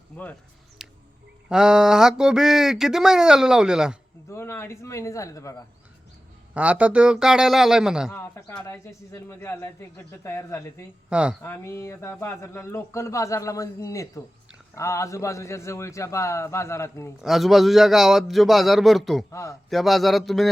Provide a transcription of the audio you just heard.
बर. हा कोबी किती महिने झालं लावलेला? 2-2.5 महिने झाले तर बघा. आता तो काढायला आलाय म्हणा. हा, आता काढायच्या सीझन मध्ये आलाय, ते गड्ड तयार झाले ते. आम्ही आता बाजारला, लोकल बाजारला म्हणजे नेतो, आजूबाजूच्या जवळच्या बाजारात. आजूबाजूच्या गावात जो बाजार भरतो त्या बाजारात तुम्ही.